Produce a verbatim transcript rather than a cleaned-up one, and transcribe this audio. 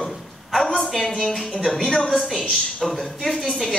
I was standing in the middle of the stage of the fifty-second.